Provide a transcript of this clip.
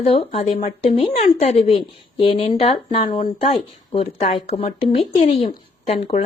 அதை மட்டுமே நான் தருவேன். ஏனென்றால் நான் உன் தாய். ஒரு தாய்க்கு மட்டுமே தெரியும் தன்.